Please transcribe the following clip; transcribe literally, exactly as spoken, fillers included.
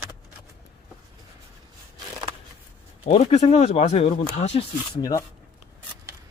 어렵게 생각하지 마세요. 여러분 다 하실 수 있습니다.